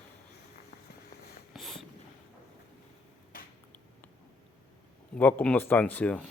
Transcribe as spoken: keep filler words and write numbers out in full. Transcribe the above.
Вакуумна станція.